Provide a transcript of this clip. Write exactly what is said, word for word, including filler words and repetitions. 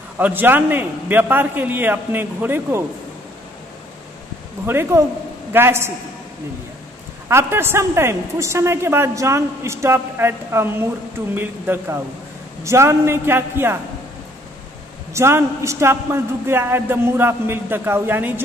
और जॉन ने व्यापार के लिए अपने घोड़े को घोड़े को गाय से ले लिया। After some time, कुछ समय के बाद, John stop at a moor to milk the cow. John ने क्या किया? जॉन स्टॉप में रुक गया, at the moor of milk the cow, यानी।